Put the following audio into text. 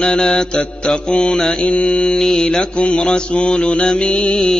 لا تتقون إني لكم رسول أمين.